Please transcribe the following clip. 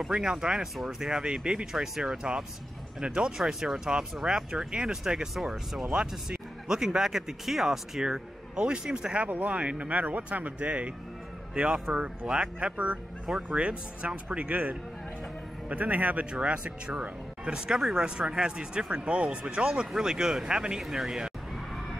Bring out dinosaurs. They have a baby Triceratops, an adult Triceratops, a raptor, and a Stegosaurus. So a lot to see. Looking back at the kiosk here, always seems to have a line no matter what time of day. They offer black pepper pork ribs. Sounds pretty good. But then they have a Jurassic churro. The Discovery Restaurant has these different bowls, which all look really good. Haven't eaten there yet.